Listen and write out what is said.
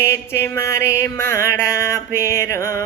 છે મારે માળા ફેર.